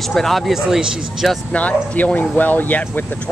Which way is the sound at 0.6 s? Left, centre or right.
Centre.